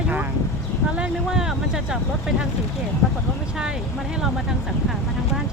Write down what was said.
ทาง ตอนแรกนึกว่ามันจะจับรถไปทางสีเกตปรากฏว่าไม่ใช่ มันให้เรามาทางสังขะมาทางบ้าน